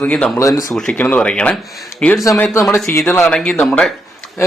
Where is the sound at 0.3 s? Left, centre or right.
Left.